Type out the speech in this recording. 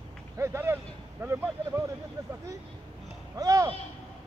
Hey, Daniel, dans le match, le ballon revient, tu laisses partir. Alors.